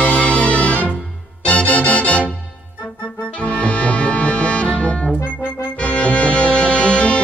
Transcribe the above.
(no speech)